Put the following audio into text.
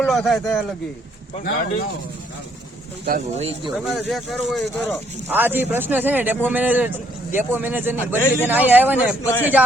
થાય ત્યાં લગી તમારે જે કરવું હોય એ કરો. આ જે પ્રશ્ન છે ને, ડેપો મેનેજરની બદલી થઈને અહીંયા આવ્યા ને પછી જ.